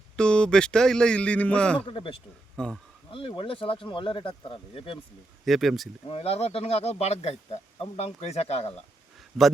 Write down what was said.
ಬೆಸ್ಟಾ ಇಲ್ಲ ಇಲ್ಲಿ ನಿಮ್ಮ? Market best. ಅಲ್ಲಿ ಒಳ್ಳೆ ಸೆಲೆಕ್ಷನ್, ಒಳ್ಳೆ ರೇಟ್ ಹಾಕ್ತಾರೆ ಅಲ್ಲಿ APMCಲಿ. APMCಲಿ. ಇಲ್ಲ, ಅರ್ಧ ಟನ್ಗೆ ಹಾಕೋದು ಬಾಡಗ್ಗ ಐತೆ, ಅವ್ನು ನಮ್ಗೆ ಕಳ್ಸೋಕ್ಕಾಗಲ್ಲ.